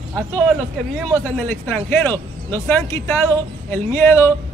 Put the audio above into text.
A todos los que vivimos en el extranjero, nos han quitado el miedo.